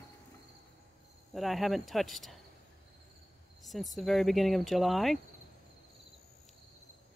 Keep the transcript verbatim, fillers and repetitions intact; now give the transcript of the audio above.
that I haven't touched since the very beginning of July.